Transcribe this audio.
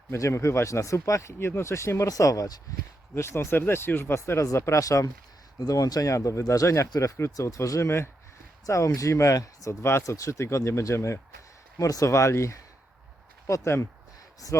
Będziemy pływać na supach i jednocześnie morsować. Zresztą serdecznie już Was teraz zapraszam do dołączenia do wydarzenia, które wkrótce utworzymy. Całą zimę, co 2, co 3 tygodnie będziemy morsowali. Potem w